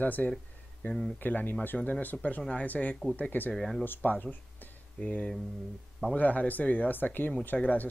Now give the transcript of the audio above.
Hacer que la animación de nuestro personaje se ejecute, que se vean los pasos. Vamos a dejar este video hasta aquí. Muchas gracias.